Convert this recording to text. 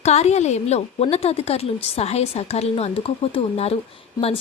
కార్యాలయంలో ఉన్నతాధికారుల నుంచి సహాయ సహకారాలను అందుకోబోతూ ఉన్నారు. మనసు.